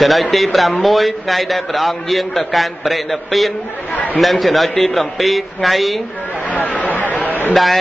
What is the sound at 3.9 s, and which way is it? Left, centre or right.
Chatter, left.